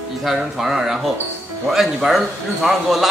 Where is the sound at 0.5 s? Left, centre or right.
Centre.